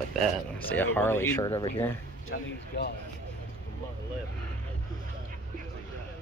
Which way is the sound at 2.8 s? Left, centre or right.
Left.